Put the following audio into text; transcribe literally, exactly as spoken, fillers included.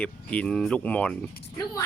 ก็บกินลูกหมอน ลูกหมอน